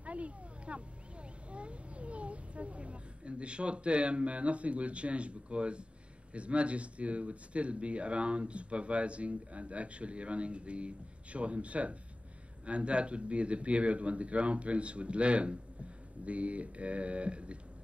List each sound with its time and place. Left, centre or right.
0.0 s speech: right